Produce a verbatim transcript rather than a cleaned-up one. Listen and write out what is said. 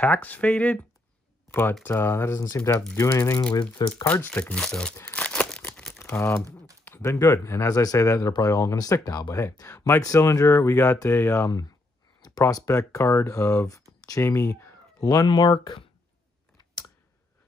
Pack's faded, but uh, that doesn't seem to have to do anything with the card sticking. So, um, been good. And as I say that, they're probably all gonna stick now. But hey, Mike Sillinger, we got a um, prospect card of Jamie Lundmark.